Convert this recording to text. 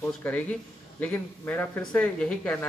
करेगी। लेकिन मेरा फिर से यही कहना।